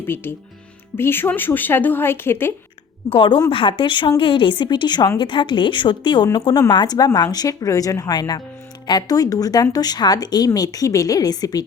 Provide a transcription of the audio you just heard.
ভীষণ সুস্বাদু হয় খেতে। গরম ভাতের সঙ্গে এই রেসিপিটি সঙ্গে থাকলে সত্যি অন্য কোনো মাছ বা মাংসের প্রয়োজন হয় না। এতই দুর্দান্ত স্বাদ এই মেথি বেলে রেসিপি।